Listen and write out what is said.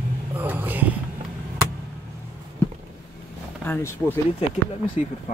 Okay. And it's supposed to detect it. Let me see if it